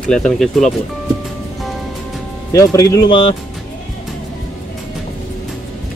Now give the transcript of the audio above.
Kelihatan kayak sulap nggak? Yo, pergi dulu, mah.